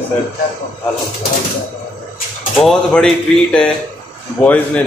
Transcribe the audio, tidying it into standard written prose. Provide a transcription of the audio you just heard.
बहुत बड़ी ट्रीट है, बॉयज़ ने।